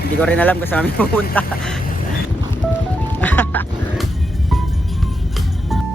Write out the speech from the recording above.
Hindi ko rin alam kung saan kami pupunta.